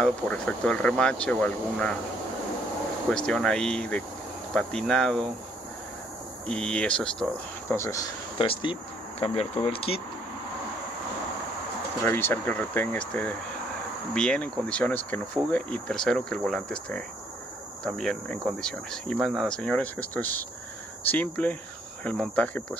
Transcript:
Por efecto del remache o alguna cuestión ahí de patinado, y eso es todo. Entonces, tres tips: cambiar todo el kit, revisar que el retén esté bien en condiciones, que no fugue, y tercero, que el volante esté también en condiciones. Y más nada, señores, esto es simple. El montaje pues.